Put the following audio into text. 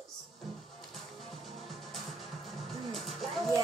Yeah.